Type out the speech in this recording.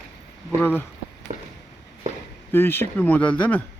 Burada değişik bir model değil mi?